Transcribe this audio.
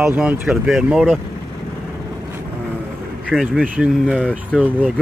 On it. It's got a bad motor. Transmission still good.